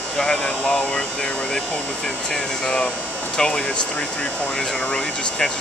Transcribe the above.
Y'all had that lull there where they pulled within 10, and Tolley hits 3 three-pointers in a row. He just catches.